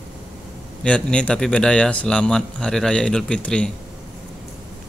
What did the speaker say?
Lihat ini tapi beda ya, selamat Hari Raya Idul Fitri.